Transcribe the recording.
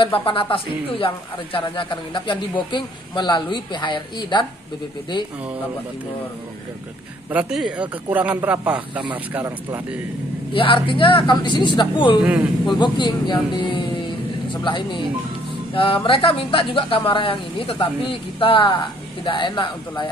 Papan atas itu yang rencananya akan menginap, yang di booking melalui PHRI dan BPBD Lombok Timur. Oke. Berarti kekurangan berapa kamar sekarang setelah di? Ya artinya kalau di sini sudah full booking yang di sebelah ini. Mereka minta juga kamar yang ini, tetapi kita tidak enak untuk